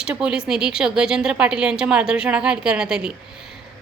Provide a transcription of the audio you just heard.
Police निरीक्षक गजेंद्र पाटील यांच्या मार्गदर्शनाखाली करण्यात आली.